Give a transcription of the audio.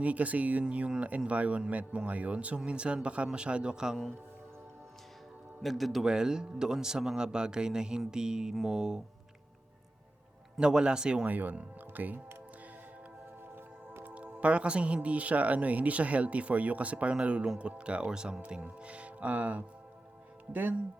Hindi kasi yun yung environment mo ngayon. So, minsan baka masyado kang nagde-dwell doon sa mga bagay na hindi mo nawala sa'yo ngayon, okay? Para kasing hindi siya, ano eh, hindi siya healthy for you kasi parang nalulungkot ka or something. Then,